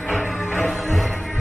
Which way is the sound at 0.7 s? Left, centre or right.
Centre.